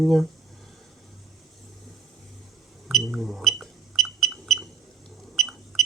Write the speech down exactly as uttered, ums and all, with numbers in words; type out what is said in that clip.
От.